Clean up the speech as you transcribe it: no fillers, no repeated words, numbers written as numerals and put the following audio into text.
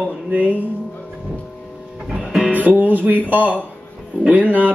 Name. Fools we are, we're not.